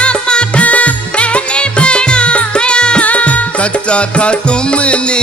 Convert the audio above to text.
का महल बनाया। सच्चा था तुमने।